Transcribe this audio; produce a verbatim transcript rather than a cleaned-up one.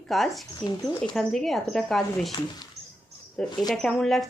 কাজ, কিন্তু এখান থেকে এতটা কাজ বেশি। তো এটা কেমন লাগছে?